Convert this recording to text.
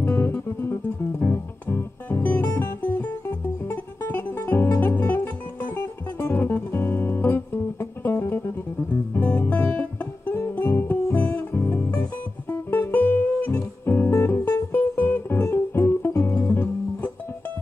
(no speech)